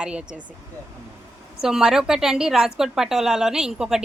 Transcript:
వచ్చేసి. సో మరొకటి అండి, రాజ్కోట్ పటోలాలోనే ఇంకొక.